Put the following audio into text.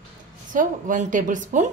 So 1 table spoon.